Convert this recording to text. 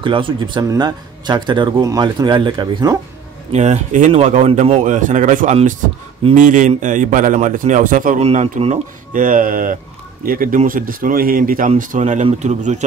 Class ኡ ጅብሰም እና ቻክ ተደርጎ ማለት ነው ያለቀ ቤት ነው። ይህን ዋጋውን ደግሞ ስነግራችሁ 5 ሚሊዮን ይባላል ማለት ነው። ያው ሰፈሩ እና እንትኑ ነው፣ የቅድሙ 6 ነው። ይሄ እንዴት 5 ሆነ ለምትሉ ብዙዎች።